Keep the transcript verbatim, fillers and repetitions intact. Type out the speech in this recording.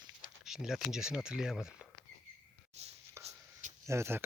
Şimdi Latincesini hatırlayamadım. Evet arkadaşlar.